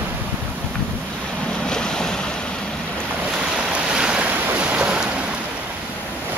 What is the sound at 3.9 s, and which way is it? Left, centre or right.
Waves, centre.